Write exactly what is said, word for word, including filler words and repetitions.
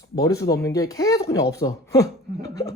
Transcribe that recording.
머리숱 없는 게 계속 그냥 없어.